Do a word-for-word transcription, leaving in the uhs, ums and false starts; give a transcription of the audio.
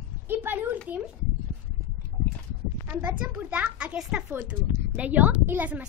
I per últim, em vaig emportar aquesta foto de jo i les.